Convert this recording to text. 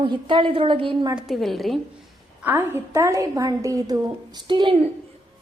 ಹಿತ್ತಾಳಿದ್ರೊಳಗೆ ಏನು ಮಾಡ್ತೀವಲ್ರಿ, ಆ ಹಿತ್ತಾಳೆ ಭಾಂಡಿ ಇದು ಸ್ಟೀಲಿನ.